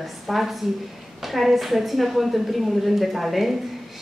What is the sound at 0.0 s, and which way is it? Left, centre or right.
A woman's voice, centre.